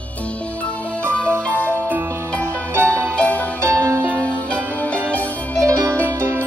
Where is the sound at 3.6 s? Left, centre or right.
Right.